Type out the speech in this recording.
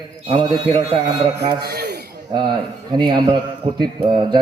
আমাদের 13টা আমরা কাজ খানি আমরা করতে।